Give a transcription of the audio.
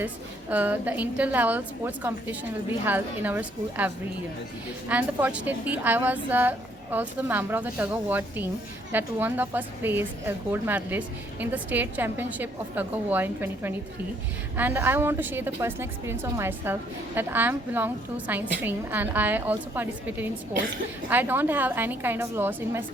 The inter-level sports competition will be held in our school every year. And fortunately, I was also the member of the tug of war team that won the first place gold medalist in the state championship of tug of war in 2023. And I want to share the personal experience of myself that I am belong to science stream and I also participated in sports. I don't have any kind of loss in my